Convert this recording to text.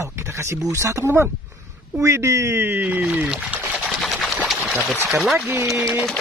Kita kasih busa teman-teman. Widih. Kita bersihkan lagi.